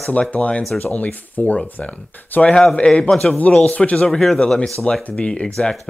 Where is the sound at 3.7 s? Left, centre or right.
Left.